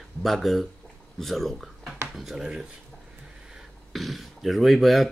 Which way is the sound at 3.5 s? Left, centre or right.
Centre.